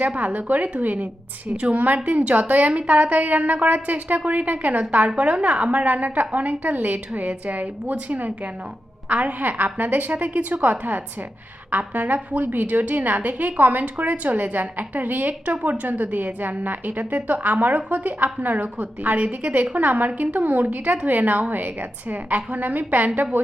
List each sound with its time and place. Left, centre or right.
0.0 s a woman's voice: right